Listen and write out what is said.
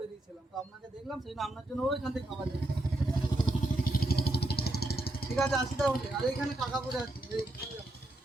বেরিয়েছিলাম, তো আপনাকে দেখলাম, সেই জন্য আপনার জন্য ওইখান থেকে খাবার নিয়ে। ঠিক আছে, আসি তাহলে। আর এইখানে টাকা পড়ে আছে।